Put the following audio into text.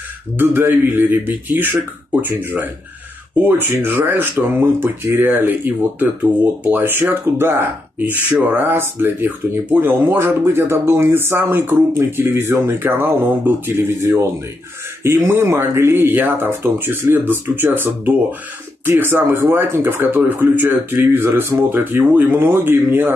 Додавили ребятишек. Очень жаль. Очень жаль, что мы потеряли и вот эту вот площадку. Да, еще раз, для тех, кто не понял, может быть, это был не самый крупный телевизионный канал, но он был телевизионный. И мы могли, я там в том числе, достучаться до тех самых ватников, которые включают телевизор и смотрят его, и многие мне